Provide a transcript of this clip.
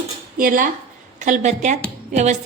याला खलबत्त्यात व्यवस्थित.